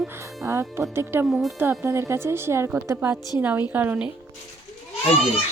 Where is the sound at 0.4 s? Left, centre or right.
Right.